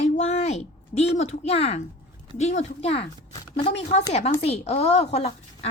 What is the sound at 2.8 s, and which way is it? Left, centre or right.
Speech, left.